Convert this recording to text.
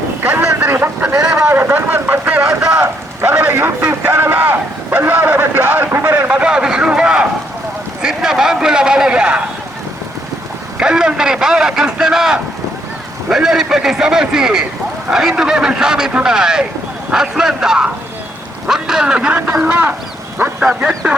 கல்லந்திரி முத்து நிறைவாக தர்மன் மற்ற ராஜா பறவை யூடியூப் சேனலா வல்லாரப்பட்டி ஆர் குமரன் மகா விஷ்ணுவா சின்ன மாங்குள வளகா கல்லந்திரி பாலகிருஷ்ணனா வெள்ளரிப்பட்டி சமர்சி ஐந்து கோவில் சாமி துணை அஸ்வந்தா. ஒன்றல்ல இரண்டல்ல மொத்தம் 8.